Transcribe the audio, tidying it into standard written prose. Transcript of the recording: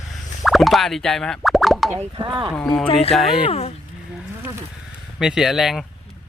คุณป้าดีใจไหมครับ ดีใจค่ะ โอ้ดีใจ ไม่เสียแรง